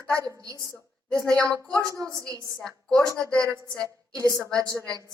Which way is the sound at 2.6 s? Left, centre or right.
Centre.